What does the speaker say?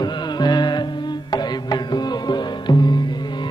ಕೈ ಬಿಡುವರೇ.